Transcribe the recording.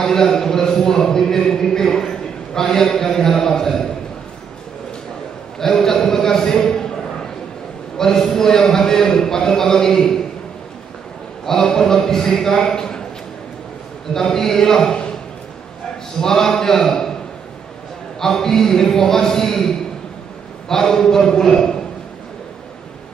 Keadilan kepada semua pemimpin-pemimpin rakyat yang di hadapan saya. Saya ucap terima kasih kepada semua yang hadir pada malam ini. Walaupun notis singkat, tetapi inilah semaraknya api reformasi baru bermula.